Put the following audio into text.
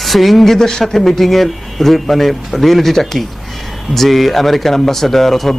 ফিরিঙ্গিদের সাথে মিটিং এর মানে রিয়েলিটিটা কি, যে আমেরিকান অ্যাম্বাসেডর অথবা